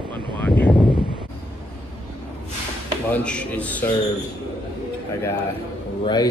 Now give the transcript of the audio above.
Fun to watch. Lunch is served. I got rice.